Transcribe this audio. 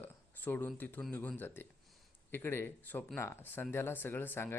सोडून तिथून निघून जाते. इकडे स्वप्ना संध्याला सगळं सांगायला.